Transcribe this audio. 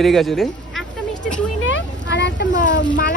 বেড়ে গেছে রে। একটা মিষ্টি তুই নে আর একটা মালা।